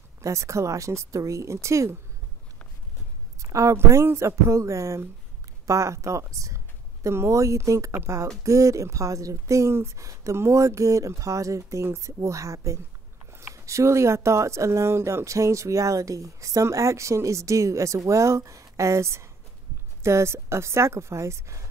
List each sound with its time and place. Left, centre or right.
0.2 s speech: right
3.3 s speech: right